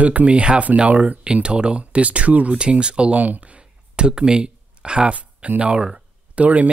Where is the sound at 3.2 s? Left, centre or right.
Right.